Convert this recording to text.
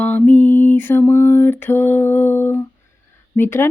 स्वामी समर्थ. मित्रांनो.